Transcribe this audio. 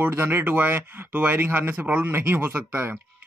Code generate हुआ है तो वायरिंग हार्नेस से प्रॉब्लम नहीं हो सकता है।